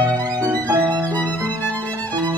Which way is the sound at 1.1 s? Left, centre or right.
Left.